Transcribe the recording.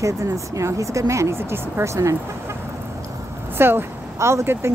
Kids and his, you know, he's a good man. He's a decent person. And so all the good things.